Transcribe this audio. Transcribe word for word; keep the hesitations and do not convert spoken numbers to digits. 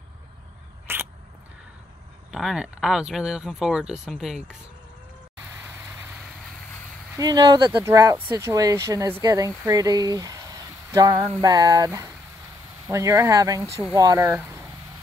Darn it, I was really looking forward to some figs. You know that the drought situation is getting pretty darn bad when you're having to water.